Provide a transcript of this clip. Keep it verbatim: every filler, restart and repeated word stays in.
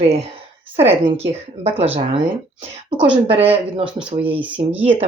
Середненьких баклажани. Ну, кожен бере відносно своєї сім'ї. Там.